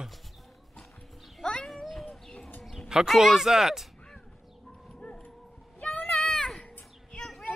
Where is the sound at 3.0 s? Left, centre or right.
Centre.